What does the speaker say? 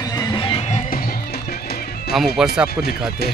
हम ऊपर से आपको दिखाते हैं।